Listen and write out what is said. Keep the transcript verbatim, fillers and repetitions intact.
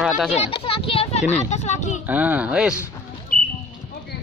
Atas ya. Atas lagi, Gini. Atas lagi. Ah, wis.